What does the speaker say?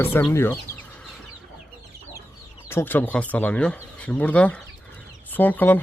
Sersemliyor. Çok çabuk hastalanıyor. Şimdi burada son kalan